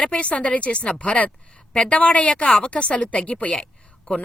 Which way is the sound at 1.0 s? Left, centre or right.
Left.